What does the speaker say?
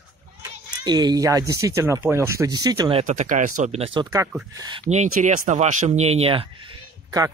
И я действительно понял, что действительно это такая особенность. Вот как мне интересно ваше мнение, как